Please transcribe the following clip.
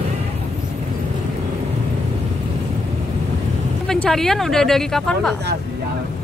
Pencarian udah dari kapan, Pak?